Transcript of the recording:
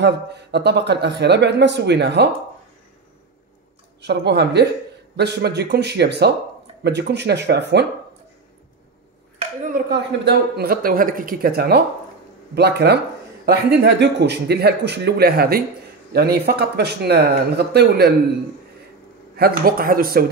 هذه الطبقة الأخيرة بعد ما سويناها شربوها مليح باش ما تجيكمش يابسة، ما تجيكمش ناشفة عفوا. إذا دركا راح نبداو نغطيو هذيك الكيكه تاعنا ب la crème. راح ندير لها deux couches، ندير لها ال couche الأولى هذه يعني فقط باش نغطيو هاد البقع هذو السوداء.